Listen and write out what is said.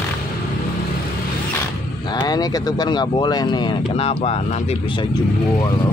Nah, ini ketukar nggak boleh nih. Kenapa? Nanti bisa jebol.